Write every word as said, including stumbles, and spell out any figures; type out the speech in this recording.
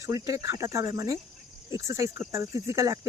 শরীরটাকে খাটাতে হবে, মানে এক্সারসাইজ করতে হবে, ফিজিক্যাল।